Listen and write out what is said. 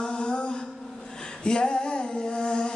Yeah.